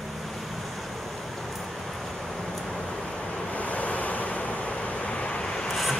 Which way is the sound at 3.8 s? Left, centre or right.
Left.